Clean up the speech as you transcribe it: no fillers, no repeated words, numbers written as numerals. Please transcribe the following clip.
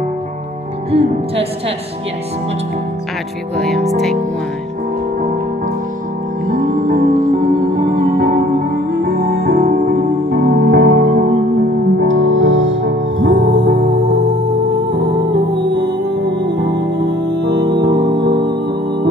Test, test. Yes, much better. Audrey Williams, take one.